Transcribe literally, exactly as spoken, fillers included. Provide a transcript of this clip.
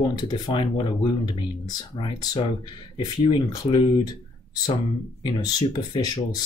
To define what a wound means, right? So if you include some, you know, superficial